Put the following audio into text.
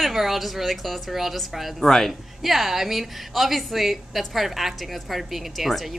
We're all just really close. We're all just friends. Right. Yeah, I mean, obviously, that's part of acting. That's part of being a dancer. Right. You